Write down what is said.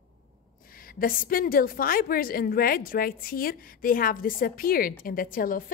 The spindle fibers in red right here, they have disappeared in the telophase.